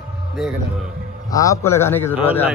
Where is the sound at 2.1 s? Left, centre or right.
Centre.